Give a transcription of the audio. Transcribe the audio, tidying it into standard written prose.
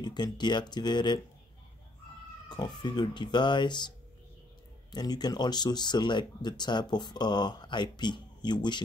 You can deactivate it, configure device, and you can also select the type of IP you wish.